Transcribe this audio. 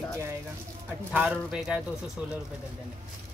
क्या आएगा 18 रुपये का है, 216 रुपये दर्जन है।